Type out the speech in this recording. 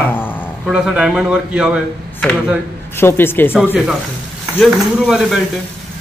थोड़ा सा diamond work किया हुआ है, थोड़ा सा शो पीस के हिसाब से। ये घुंघरू वाले बेल्ट है।